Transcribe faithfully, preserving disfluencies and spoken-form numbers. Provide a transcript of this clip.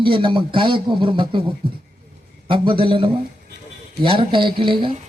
ನಮ್ಮ ಕಾಯಕ್ಕೆ ಒಬ್ಬರು ಮಕ್ಕಳು ಬಿಟ್ಬಿಡಿ. ಹಬ್ಬದಲ್ಲೇನವ ಯಾರು ಕಾಯಕ್ಕಿಲ್ಲ ಈಗ.